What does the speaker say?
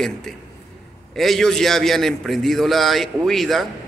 Ellos ya habían emprendido la huida.